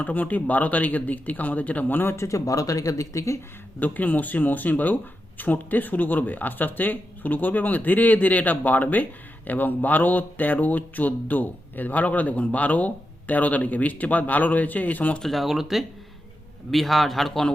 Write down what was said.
মোটামুটি 12 তারিখের দিক থেকে আমাদের যেটা মনে হচ্ছে যে 12 তারিখের দিক থেকে দক্ষিণ পশ্চিম মৌসুমি বায়ু ছুটতে শুরু করবে, আস্তে আস্তে শুরু করবে এবং ধীরে ধীরে এটা বাড়বে। এবং 12, 13, 14, ভালো করে দেখুন, 12, 13 তারিখে বৃষ্টিপাত ভালো রয়েছে এই সমস্ত জায়গাগুলোতে, বিহার, ঝাড়খণ্ড।